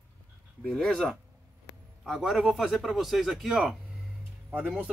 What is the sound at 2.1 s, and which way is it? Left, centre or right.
A man's voice, centre.